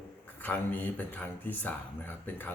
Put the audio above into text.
ครั้งนี้เป็นครั้งที่ 3 นะครับ เป็นครั้ง